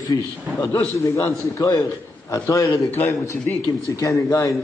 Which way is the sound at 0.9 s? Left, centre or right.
Left.